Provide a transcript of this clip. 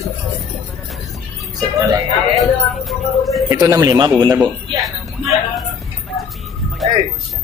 Itu 65, Bu, bener, Bu? Iya.